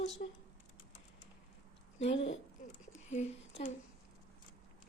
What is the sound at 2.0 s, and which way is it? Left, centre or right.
Speech, left.